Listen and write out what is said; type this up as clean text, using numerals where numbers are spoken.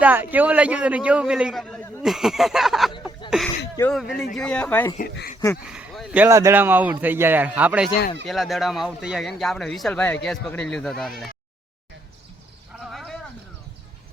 કેવું લાગ્યું તને? કેવું ફિલિંગ થયું યાર ભાઈ? પેલા દડામાં આઉટ થઈ ગયા યાર. આપણે છે ને પેલા દડામાં આઉટ થઈ ગયા, કેમ કે આપણે વિશાલભાઈએ કેચ પકડી લીધો હતો એટલે.